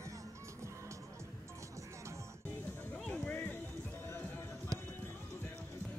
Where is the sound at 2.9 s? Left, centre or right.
Centre.